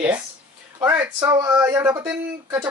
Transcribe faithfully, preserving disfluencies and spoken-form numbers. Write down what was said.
Ya. Yes. Alright, so uh, yang dapetin kacamata.